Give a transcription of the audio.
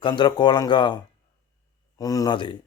గందరగోళంగా ఉన్నది.